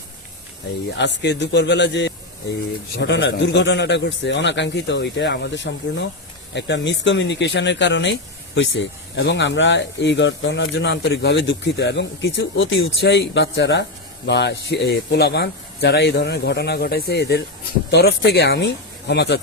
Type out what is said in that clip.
এই আজকে দুপুরবেলা যে এই ঘটনা দুর্ঘটনাটা ঘটছে অনাকাঙ্ক্ষিত, এটা আমাদের সম্পূর্ণ একটা মিসকমিউনিকেশনের কারণেই হয়েছে এবং আমরা এই ঘটনার জন্য আন্তরিকভাবে দুঃখিত। এবং কিছু অতি উৎসাহী বাচ্চারা বা পোলাপান যারা এই ধরনের ঘটনা ঘটাইছে, এদের তরফ থেকে আমি ক্ষমা চাচ্ছি।